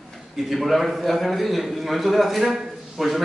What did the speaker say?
Hicimos la celebración y en el momento de la cena, pues yo me